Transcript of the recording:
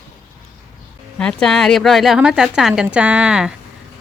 มาจ้าเรียบร้อยแล้วเข้ามาจัดจานกันจ้า